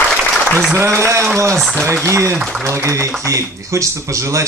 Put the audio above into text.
Поздравляем вас, дорогие логовики! И хочется пожелать